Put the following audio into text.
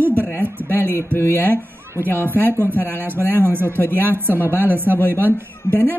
Szubrett belépője, ugye a felkonferálásban elhangzott, hogy játszom a Bál a Savoyban, de nem.